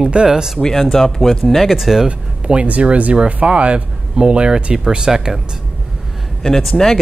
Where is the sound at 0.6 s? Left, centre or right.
Centre.